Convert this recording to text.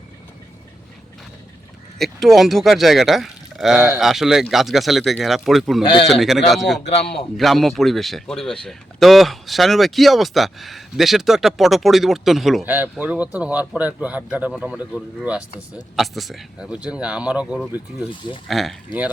একটু অন্ধকার জায়গাটা, আসলে গাছগাছালিতে ঘেরা পরিপূর্ণ। দেখছেন এখানে গাছ, গ্রাম্য গ্রাম্য পরিবেশে। পরিবেশে। তো শাহিনুর ভাই, কি অবস্থা? দেশের তো একটা পট পরিবর্তন হলো। হ্যাঁ, পরিবর্তন হওয়ার পরে একটু হাটঘাটে মোটামুটি গরু টরু আসতেছে। আসতেছে। হ্যাঁ, বুঝছেন কি, আমারও গরু বিক্রি হয়েছে। হ্যাঁ। নিয়ে।